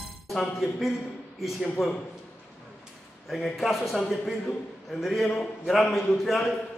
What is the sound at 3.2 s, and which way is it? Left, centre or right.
A man's voice, centre.